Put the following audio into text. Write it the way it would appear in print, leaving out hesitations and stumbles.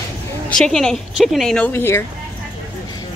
Chicken ain't over here.